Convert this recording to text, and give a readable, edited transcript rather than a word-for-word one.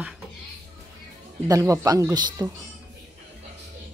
Dalawa pa ang gusto.